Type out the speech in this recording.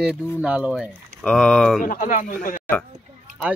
Du na lo e. Oh.